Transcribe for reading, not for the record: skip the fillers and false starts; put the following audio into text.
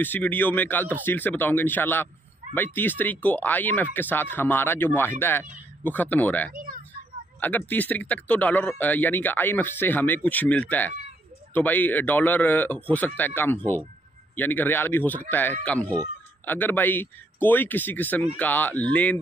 इसी वीडियो में कल तफसील से बताऊंगा इंशाल्लाह। भाई 30 तारीख को IMF के साथ हमारा जो मुआहिदा है वो ख़त्म हो रहा है। अगर 30 तारीख तक तो डॉलर यानी कि IMF से हमें कुछ मिलता है तो भाई डॉलर हो सकता है कम हो, यानी कि रियाल भी हो सकता है कम हो। अगर भाई कोई किसी किस्म का लेन।